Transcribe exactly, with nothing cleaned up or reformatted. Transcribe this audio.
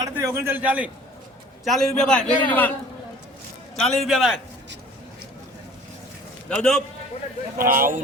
આડત્રીસ, ઓગણચાલીસ, ચાલીસ, ચાલીસ રૂપિયા ભાઈ, લેવી માલ, ચાલીસ રૂપિયા ભાઈ. દો દો.